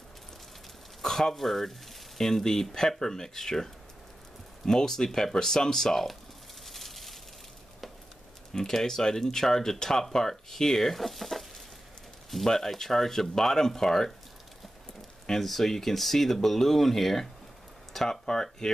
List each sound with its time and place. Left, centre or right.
1.0 s frying: centre
1.4 s speech: centre
6.6 s a sound: centre
8.5 s speech: centre
11.0 s speech: centre
12.4 s speech: centre
15.4 s speech: centre
18.2 s speech: left